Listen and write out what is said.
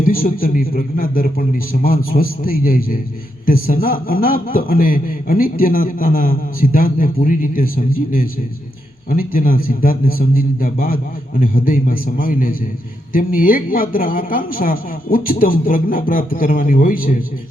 બોધિસત્વની પ્રજ્ઞા દર્પણની સમાન સ્વચ્છ થઈ જાય છે. તે અનાપ્ત અને અનિત્યતાના સિદ્ધાંતને પૂરી રીતે સમજી લે છે. અનિત્યના સિદ્ધાંતને સમજી લીધા બાદ અને હૃદયમાં સમાવી લે છે. તેમની એકમાત્ર આકાંક્ષા ઉચ્ચતમ પ્રજ્ઞા પ્રાપ્ત કરવાની હોય છે.